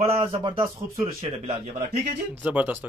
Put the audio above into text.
बड़ा जबरदस्त खूबसूरत शेड है बिलाल ये वाला, ठीक है जी। जबरदस्त।